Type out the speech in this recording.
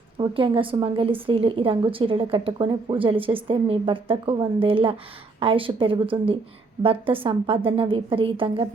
ముఖ్యంగా సుమంగళి స్త్రీలు ఈ రంగు చీరలు కట్టుకొని పూజలు చేస్తే మీ భర్తకు 100 ఏళ్ల ఆయుష్ పెరుగుతుంది. భర్త సంపాదన విపరీతంగా.